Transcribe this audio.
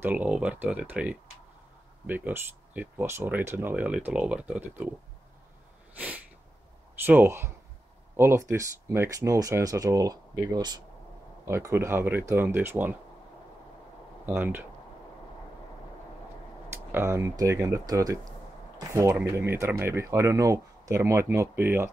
Over 33, because it was originally a little over 32. So all of this makes no sense at all, because I could have returned this one and taken the 34 millimeter maybe. I don't know, there might not be a